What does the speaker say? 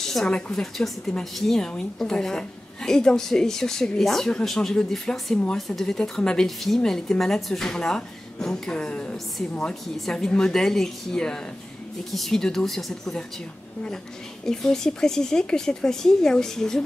Sur la couverture, c'était ma fille, oui, tout à fait. Et sur celui-là? Et sur Changer l'eau des fleurs, c'est moi. Ça devait être ma belle-fille, mais elle était malade ce jour-là. Donc c'est moi qui ai servi de modèle et qui suis de dos sur cette couverture. Voilà. Il faut aussi préciser que cette fois-ci, il y a aussi les